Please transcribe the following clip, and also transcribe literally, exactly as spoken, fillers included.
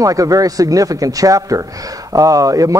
Like a very significant chapter. Uh, it might